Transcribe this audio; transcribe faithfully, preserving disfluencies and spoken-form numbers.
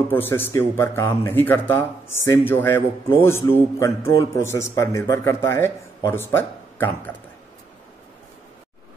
Process के ऊपर काम नहीं करता। सिम जो है वो close loop control process पर निर्भर करता है और उस पर काम करता है।